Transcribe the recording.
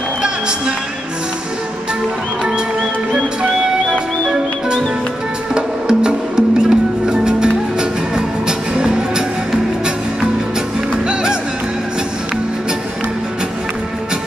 That's nice. That's nice.